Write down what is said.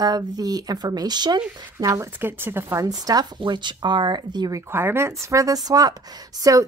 of the information. Now let's get to the fun stuff, which are the requirements for the swap. So